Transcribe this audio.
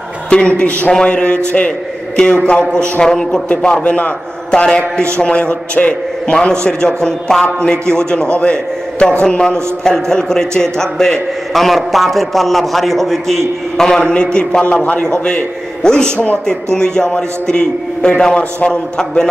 তিনটি সময় রয়েছে কেউ কাউকে স্মরণ করতে পারবে না। তার একটি সময় হচ্ছে মানুষের যখন পাপ নেকি ওজন হবে, তখন মানুষ ফেল ফেল করে চেয়ে থাকবে, আমার পাপের পাল্লা ভারী হবে কি আমার নেকির পাল্লা ভারী হবে। ওই সময়তে তুমি যে আমার স্ত্রী, এটা আমার স্মরণ থাকবে না।